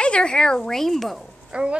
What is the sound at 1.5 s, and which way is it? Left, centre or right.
Speech, centre.